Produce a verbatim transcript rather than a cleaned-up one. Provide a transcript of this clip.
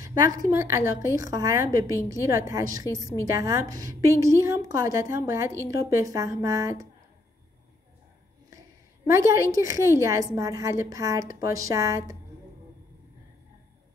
وقتی من علاقه خواهرم به بینگلی را تشخیص می‌دهم، بینگلی هم قاعدتا باید این را بفهمد. مگر اینکه خیلی از مرحله پرت باشد.